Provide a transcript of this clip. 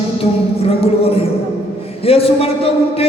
జీవితం రంగుల వలయం. యేసు మనతో ఉంటే.